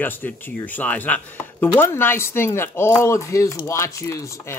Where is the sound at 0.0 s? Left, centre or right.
Left.